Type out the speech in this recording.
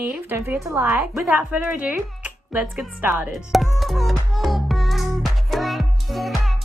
Don't forget to like. Without further ado, let's get started.